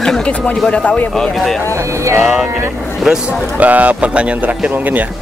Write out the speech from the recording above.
Mungkin semua juga udah tahu ya, Bu. Oh gitu ya. Oh gini. Terus pertanyaan terakhir mungkin ya.